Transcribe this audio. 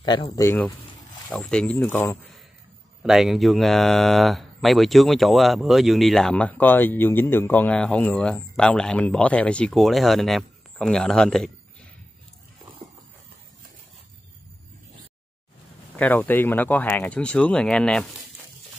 Cái đầu tiên luôn, đầu tiên dính được con luôn. Đây Dương mấy bữa trước mấy chỗ bữa Dương đi làm á, có Dương dính được con hổ ngựa, bao lạng mình bỏ theo đây si cua lấy hên anh em, không ngờ nó hên thiệt. Cái đầu tiên mà nó có hàng là sướng sướng rồi nghe anh em.